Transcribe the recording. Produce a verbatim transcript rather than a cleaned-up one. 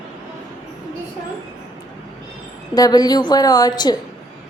W for watch.